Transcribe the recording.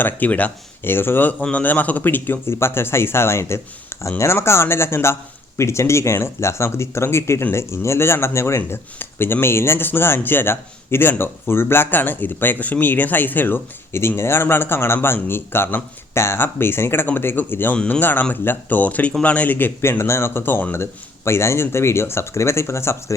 ഇറക്കി വിടാം. ഏകദേശം ഒരു 1-1.5 മാസമൊക്കെ പിടിക്കും ഇതിപ്പോൾ അത്ര സൈസ് ആവാനായിട്ട്. അങ്ങനെ നമുക്ക് കാണുന്ന എന്താ പിടിച്ചോണ്ടിരിക്കുകയാണ്. ലാസ്റ്റ് നമുക്കിത് ഇത്രയും കിട്ടിയിട്ടുണ്ട്. ഇനി എല്ലാം രണ്ടെണ്ണത്തിനെ കൂടെ ഉണ്ട്. പിന്നെ മെയിൻ ഞാൻ ജസ്റ്റ് ഒന്ന് കാണിച്ചു തരാം. ഇത് കണ്ടോ, ഫുൾ ബ്ലാക്ക് ആണ്. ഇതിപ്പോൾ ഏകദേശം മീഡിയം സൈസേ ഉള്ളൂ. ഇതിങ്ങനെ കാണുമ്പോഴാണ് കാണാൻ ഭംഗി. കാരണം ടാപ്പ് ബേസിനിൽ കിടക്കുമ്പോഴത്തേക്കും ഇതിനൊന്നും കാണാൻ പറ്റില്ല. ടോർച്ച് അടിക്കുമ്പോഴാണ് അതിൽ ഗപ്പി ഉണ്ടെന്ന് നമുക്ക് തോന്നുന്നത്. അപ്പോൾ ഇതാണ് ഇന്നത്തെ വീഡിയോ. സബ്സ്ക്രൈബ് ചെയ്താൽ ഇപ്പോൾ സബ്സ്ക്രൈബ്.